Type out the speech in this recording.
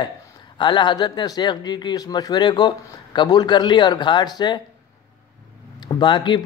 आला हज़रत ने शेख जी की इस मशवरे को कबूल कर ली और घाट से बांकीपुर।